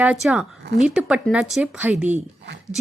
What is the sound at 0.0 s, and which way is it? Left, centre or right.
A woman's voice, centre.